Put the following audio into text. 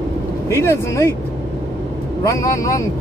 He doesn't eat. Run, run, run.